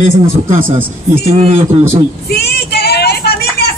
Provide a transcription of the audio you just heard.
Regresen a sus casas y estén unidos con los suyos. Sí, queremos familias.